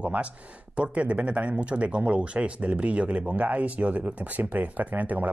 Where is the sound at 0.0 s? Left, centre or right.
Right.